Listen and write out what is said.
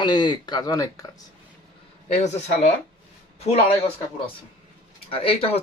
অনেক কাজ, অনেক কাজ। এই হচ্ছে সালোয়ার, ফুল 2.5 গজ কাপড় আছে। আর এইটা।